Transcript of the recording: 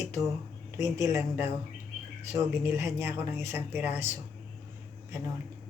Ito, 20 lang daw. So, binilhan niya ako ng isang piraso. Ganon.